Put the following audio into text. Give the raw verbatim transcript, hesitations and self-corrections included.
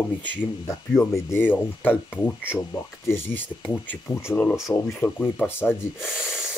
Comici, da Pio Amedeo a un tal Puccio, ma esiste Pucci, Puccio, non lo so, ho visto alcuni passaggi.